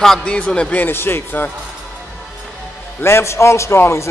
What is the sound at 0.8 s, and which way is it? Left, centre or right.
Speech, left.